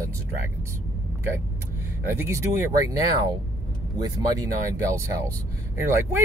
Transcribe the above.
Dungeons and Dragons. Okay? And I think he's doing it right now with Mighty Nein Bell's Hells. And you're like, wait